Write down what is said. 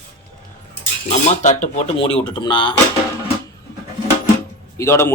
நம்ம தட்டு போட்டு மூடி விட்டுட்டோம்னா இதோட.